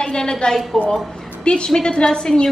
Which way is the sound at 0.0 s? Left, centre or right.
Centre.